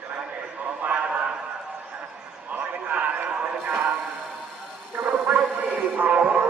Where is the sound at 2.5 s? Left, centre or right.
Right.